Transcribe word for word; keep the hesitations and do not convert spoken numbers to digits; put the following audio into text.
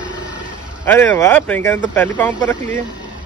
अरे वाह, प्रियंका ने तो पहली पाँव पर रख लिए।